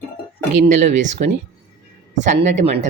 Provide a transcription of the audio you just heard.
గిన్నెలో వేసుకొని సన్నటి మంట.